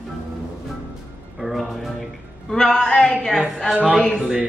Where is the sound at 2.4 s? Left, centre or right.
Centre.